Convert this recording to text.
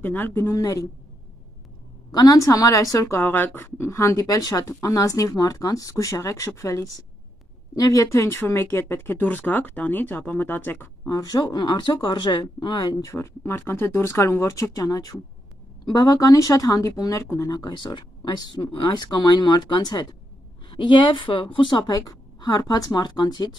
գնալ գնումների։ Կանանց համար այսօր կարող եք հանդիպել շատ անազնիվ մարդկանց, զգույշ եղեք շփվելիս։ Եվ եթե ինչ-որ մեկի հետ պետք է դուրս գաք տանից, ապա մտածեք, արդյոք արժե այ ինչ-որ մարդկանց հետ դուրս գալ, ում որ չեք ճանաչում։ Բավականին շատ հանդիպումներ կունենաք այսօր այս կամ այն մարդկանց հետ։ Եվ խուսափեք հարբած մարդկանցից։